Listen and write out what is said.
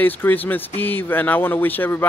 It's Christmas Eve, and I want to wish everybody